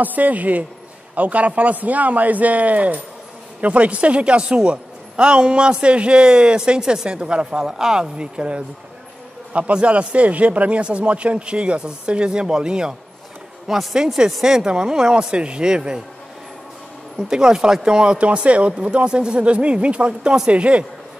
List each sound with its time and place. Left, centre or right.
0.0 s a man's voice: right; by 12.9 s centre
13.7 s a woman's voice: centre
17.3 s a woman's voice: centre